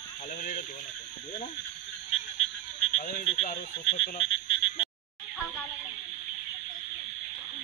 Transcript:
ভালো হলে এটা দেবো না তো। দেবে না? ভালো হলে ঢুকলে আরো সোর্স থাকতো না।